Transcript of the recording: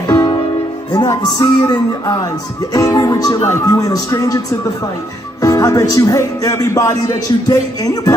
And I can see it in your eyes. You're angry with your life. You ain't a stranger to the fight. I bet you hate everybody that you date, and you